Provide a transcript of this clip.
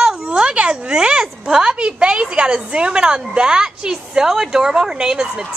Oh, look at this puppy face. You gotta zoom in on that. She's so adorable. Her name is